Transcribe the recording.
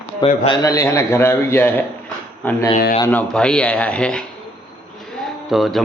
ભાઈ, ફાઇનલી એને ઘરે આવી ગયા છે અને આનો ભાઈ આવ્યા છે તો.